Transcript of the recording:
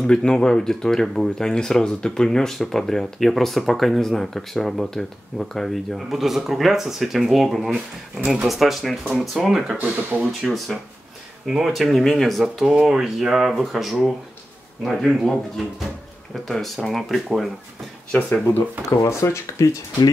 Быть, новая аудитория будет, а не сразу ты пульнешь все подряд. Я просто пока не знаю, как все работает в ВК-видео. Буду закругляться с этим влогом. Он, ну, достаточно информационный какой-то получился. Но, тем не менее, зато я выхожу на один влог в день. Это все равно прикольно. Сейчас я буду колосочек пить.